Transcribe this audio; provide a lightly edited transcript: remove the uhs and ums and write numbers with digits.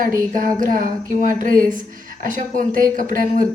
साडी, घागरा किंवा ड्रेस अशा कोणत्याही कपड्यांवर.